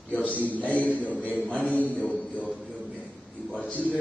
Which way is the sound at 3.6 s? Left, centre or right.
Left.